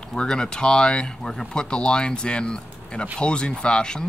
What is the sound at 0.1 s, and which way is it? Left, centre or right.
Speech, centre.